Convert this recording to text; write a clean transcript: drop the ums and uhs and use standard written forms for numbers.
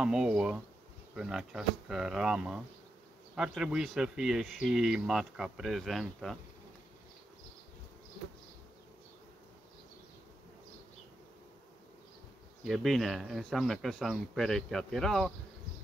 Am ouă în această ramă. Ar trebui să fie și matca prezentă. E bine, înseamnă că s-a împerecheat. Era